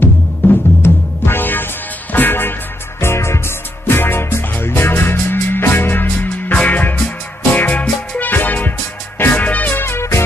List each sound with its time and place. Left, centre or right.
0.0 s music: left
3.0 s music: left